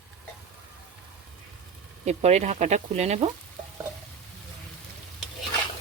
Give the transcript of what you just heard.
এরপরে ঢাকাটা খুলে নেব।